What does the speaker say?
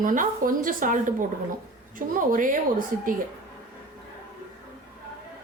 கொஞ்சம் சால்ட்டு போட்டுக்கணும், சும்மா ஒரே ஒரு சிட்டிகை.